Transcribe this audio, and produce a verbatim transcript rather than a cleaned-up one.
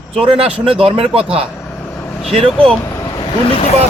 চোরে না শুনে ধর্মের কথা, সেরকম দুর্নীতিবাজ।